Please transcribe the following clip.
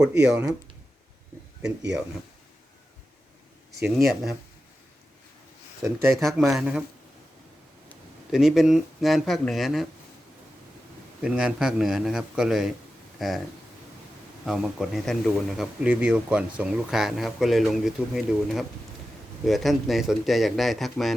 กดเอี่ยวนะครับ เป็นเอี่ยวนะครับ เสียงเงียบนะครับ สนใจทักมานะครับ ตัวนี้เป็นงานภาคเหนือนะครับ เป็นงานภาคเหนือนะครับ ก็เลย เอามากดให้ท่านดูนะครับ รีวิวก่อนส่งลูกค้านะครับ ก็เลยลง YouTube ให้ดูนะครับ เผื่อท่านไหนสนใจอยากได้ทักมา